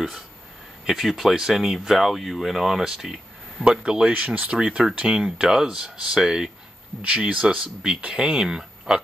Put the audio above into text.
If you place any value in honesty. But Galatians 3:13 does say Jesus became a